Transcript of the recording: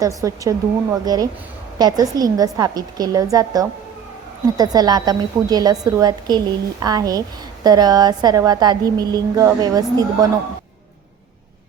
तर स्वच्छ धुवून वगैरे त्याचंच लिंग स्थापित केलं जातं. तर चला, आता मी पूजेला सुरुवात केलेली आहे. तर सर्वात आधी मी लिंग व्यवस्थित बनव.